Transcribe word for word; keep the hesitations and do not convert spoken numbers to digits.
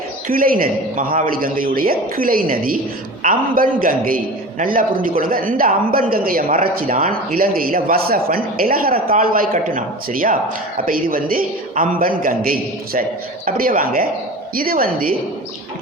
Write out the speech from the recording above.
கிளை நதி. மகாவலி கங்கையுடைய கிளை நதி அம்பன் கங்கை. நல்லா புரிஞ்சுக்கொள்ளுங்க. இந்த அம்பன் கங்கையை மறைச்சி தான் இலங்கையில வசஃபன் எலகர கால்வாய் கட்டினான். சரியா? அப்ப இது வந்து அம்பன் கங்கை. சரி, அப்படியே வாங்க. இது வந்து